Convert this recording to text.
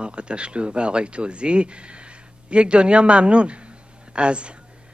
آقا داشلو و آقای توزی. یک دنیا ممنون از.